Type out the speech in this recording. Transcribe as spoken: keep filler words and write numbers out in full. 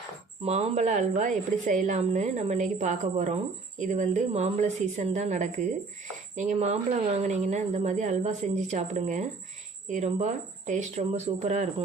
மாம்பழ அல்வா எப்படி செய்யலாம்னு நம்ம இன்றைக்கி பார்க்க போகிறோம். இது வந்து மாம்பழ சீசன் தான் நடக்கு. நீங்கள் மாம்பழம் வாங்கினீங்கன்னா இந்த மாதிரி அல்வா செஞ்சு சாப்பிடுங்க. இது ரொம்ப டேஸ்ட் ரொம்ப சூப்பராக இருக்கும்.